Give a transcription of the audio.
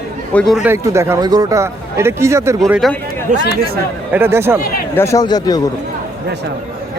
ওই গরুটা একটু দেখান। ওই গরুটা, এটা কি জাতের গরু? এটা দেশাল, দেশাল জাতীয় গরু।